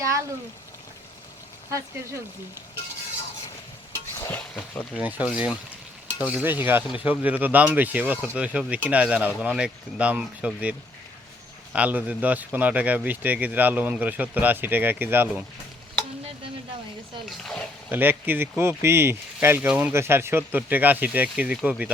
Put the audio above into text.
আলু আজকের সবজি। প্রতিদিন সবজি সবজি বেশি খায়, আসলে সবজির তো দাম বেশি। এবছর তো সবজি কিনা যায় না, অনেক দাম সবজির। আলু যে 10-15 টাকা 20 টাকা কেজির আলু, মনে করে 70-80 টাকা কেজি আলু। স্বর্ণের দামের দাম হয়ে গেছে আলু। তাহলে 1 কেজি কপি কালকে মনে করে 60-70 টাকা 80 টাকা 1 কেজি কপি।